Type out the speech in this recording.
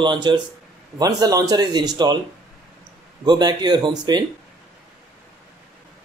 Launchers. Once the launcher is installed, go back to your home screen.